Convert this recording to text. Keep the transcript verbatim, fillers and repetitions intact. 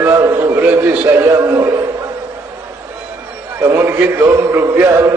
উপরে দিয়ে চাইয়া মরে, এমনকি দম ডুবিয়া।